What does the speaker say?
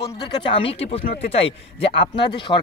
বন্ধুদের কাছে আমি একটি প্রশ্ন রাখতে চাই যে আপনারা যে সরকার।